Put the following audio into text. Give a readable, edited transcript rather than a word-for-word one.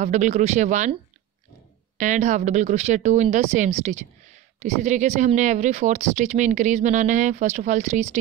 Half double crochet 1 and half double crochet 2 in the same stitch. तो इसी तरीके से हमने every fourth stitch में इंक्रीज बनाना है। First of all 3 stitch.